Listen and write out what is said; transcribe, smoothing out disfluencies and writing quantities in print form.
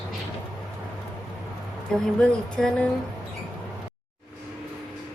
เดี๋ยวให้เบิ่งอีกเทื่อนึง